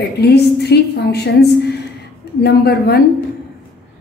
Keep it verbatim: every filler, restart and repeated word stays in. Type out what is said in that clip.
At least three functions. Number one.